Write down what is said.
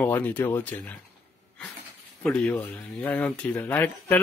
我你丢我捡了，不理我了。你看用踢的，来来。